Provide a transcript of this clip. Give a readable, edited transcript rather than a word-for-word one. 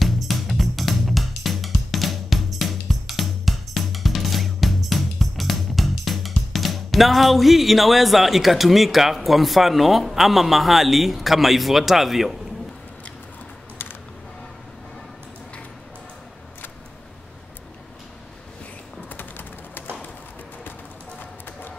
Nahau hii inaweza ikatumika kwa mfano ama mahali kama ifuatavyo.